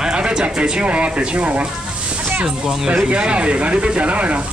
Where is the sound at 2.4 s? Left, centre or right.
Centre.